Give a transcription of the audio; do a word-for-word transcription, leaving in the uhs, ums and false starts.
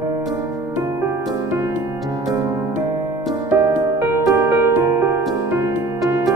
(no speech)